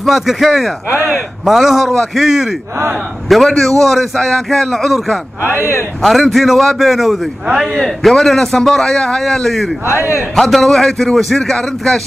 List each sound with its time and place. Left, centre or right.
0.0 s a man's voice: centre
1.9 s a man's voice: centre
3.4 s a man's voice: centre
5.4 s speech: left
6.0 s a man's voice: centre